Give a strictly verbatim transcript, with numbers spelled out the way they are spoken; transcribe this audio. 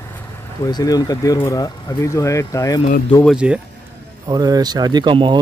तो इसलिए उनका देर हो रहा। अभी जो है टाइम दो बजे और शादी का माहौल।